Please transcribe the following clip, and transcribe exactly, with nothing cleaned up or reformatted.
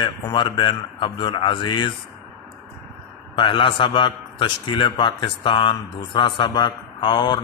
उमर बिन अब्दुल अज़ीज़। पहला सबक तश्कील पाकिस्तान, दूसरा सबक और।